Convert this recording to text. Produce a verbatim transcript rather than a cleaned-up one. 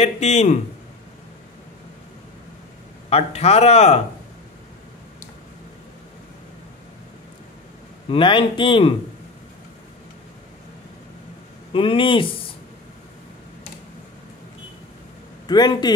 Eighteen अठारह, nineteen उन्नीस, twenty.